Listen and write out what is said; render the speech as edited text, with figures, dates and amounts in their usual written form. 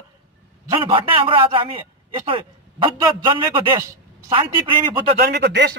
जुन घटना हाम्रो आज हामी यस्तो बुद्ध जन्मेको देश, शान्ति प्रेमी बुद्ध जन्मेको देश।